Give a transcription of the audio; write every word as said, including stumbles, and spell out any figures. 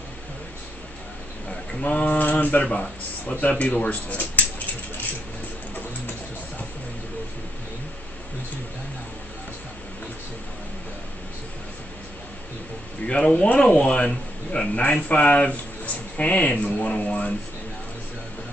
All right, come on, better box. Let that be the worst hit. Which you've done now over the last couple of weeks, you know, and uh, surprised that was a lot of people. We got a one oh one. We got a nine five ten one oh one. And now is uh, the